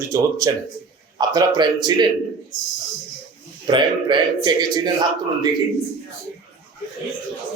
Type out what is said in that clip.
হচ্ছে না। আপনারা প্রেম চিনেন? প্রেম প্রেম কে কে চিনেন? হাত তুলুন দেখি।